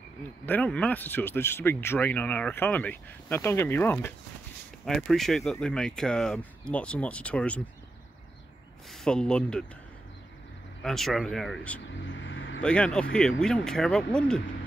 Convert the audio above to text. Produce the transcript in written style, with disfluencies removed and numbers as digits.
They don't matter to us. They're just a big drain on our economy. Now, don't get me wrong. I appreciate that they make lots and lots of tourism for London and surrounding areas. But again, up here, we don't care about London.